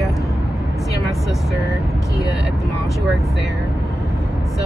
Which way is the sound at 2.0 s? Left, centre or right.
Centre.